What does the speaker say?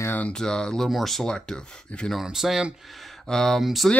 And a little more selective, if you know what I'm saying. So the